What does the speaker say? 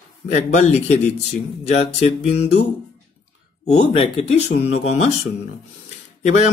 একবার লিখে দিচ্ছি, যা ছেদবিন্দু ও ব্র্যাকেটে 0, 0। এবার।